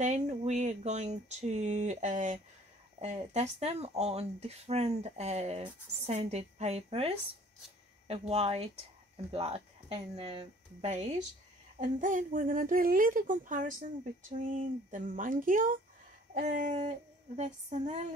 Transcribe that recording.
Then we're going to test them on different scented papers, a white and black and a beige. And then we're going to do a little comparison between the Mungyo, the Sennelier.